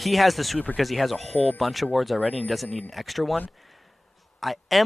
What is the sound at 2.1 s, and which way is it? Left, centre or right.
Speech, left.